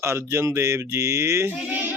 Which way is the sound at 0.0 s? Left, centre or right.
Right.